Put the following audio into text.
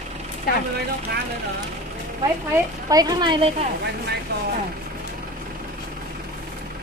จ้ะ เลยนอกร้านเลยเหรอ ไปข้างในเลยค่ะ ไว้ข้างในก่อน ค่ะ